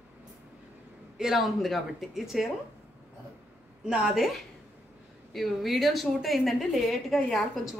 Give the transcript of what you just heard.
ఇలా ఉంటుంది కాబట్టి ఈ చీర నాదే. ఈ వీడియో షూట్ అయిందంటే లేట్గా ఇవాళ కొంచెం.